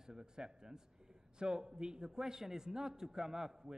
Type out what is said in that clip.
Of acceptance. So the question is not to come up with